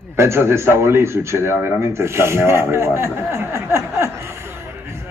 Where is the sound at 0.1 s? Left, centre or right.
Right.